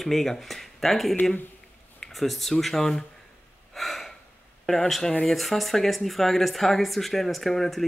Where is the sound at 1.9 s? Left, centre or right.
Centre.